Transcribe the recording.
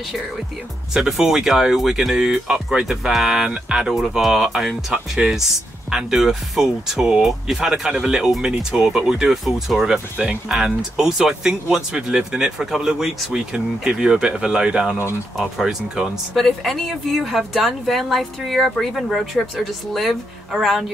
Share it with you. So before we go, we're going to upgrade the van, add all of our own touches, and do a full tour. You've had a kind of a little mini tour, but we'll do a full tour of everything. And also, I think once we've lived in it for a couple of weeks, we can give you a bit of a lowdown on our pros and cons. But if any of you have done van life through Europe or even road trips or just live around